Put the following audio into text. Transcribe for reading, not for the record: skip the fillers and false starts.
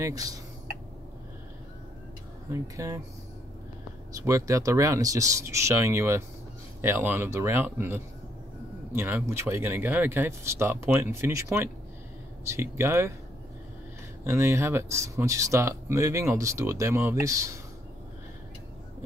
Next. Okay. It's worked out the route, and it's just showing you a outline of the route and the, you know, which way you're going to go. Okay, start point and finish point. Just hit go, and there you have it. Once you start moving, I'll just do a demo of this.